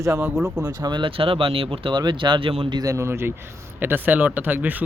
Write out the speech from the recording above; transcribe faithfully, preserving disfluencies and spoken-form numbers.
জামাগুলো কোনো ঝামেলা ছাড়া বানিয়ে পড়তে পারবে, যার যেমন ডিজাইন অনুযায়ী। এটা সালোয়ারটা থাকবে।